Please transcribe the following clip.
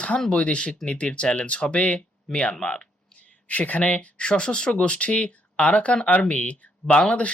প্রধান বৈদেশিক নীতির চ্যালেঞ্জ হবে মিয়ানমার। সেখানে সশস্ত্র গোষ্ঠী আরাকান আর্মি বাংলাদেশ।